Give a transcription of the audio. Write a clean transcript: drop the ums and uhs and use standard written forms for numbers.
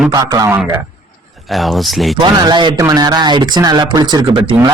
பார்க்கலாம் வாங்க. Hours later. இப்போ நல்லா 8 மணி நேரம் ஆயிடுச்சு. நல்லா புளிச்சிருக்கு பாத்தீங்களா?